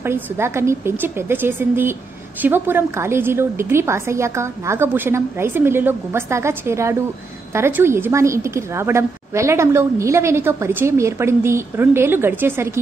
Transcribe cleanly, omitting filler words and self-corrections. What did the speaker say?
సుధాకర్ని పెంచి పెద్ద చేసింది. శివపురం కాలేజీలో డిగ్రీ పాసయ్యాక నాగభూషణం రైసు మిల్లులో గుమస్తాగా చేరాడు. తరచూ యజమాని ఇంటికి రావడం, వెళ్లడంలో నీలవేణితో పరిచయం ఏర్పడింది. 2 ఏళ్లు గడిచేసరికి.